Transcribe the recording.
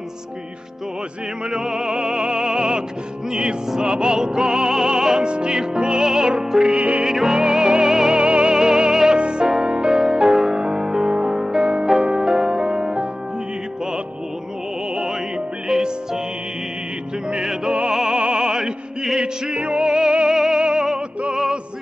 Что земляк из-за Балканских гор принес. И под луной блестит медаль, и чье-то.